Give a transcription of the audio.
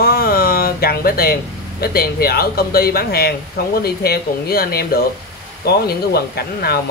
Cần bé Tiền. Bé Tiền thì ở công ty bán hàng, không có đi theo cùng với anh em được. Có những cái hoàn cảnh nào.